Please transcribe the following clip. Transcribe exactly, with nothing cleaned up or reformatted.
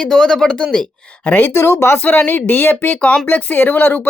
దోహదపడుతుంది. రైతులు భాస్వరాన్ని DAP complex ఎరువుల రూపంలో.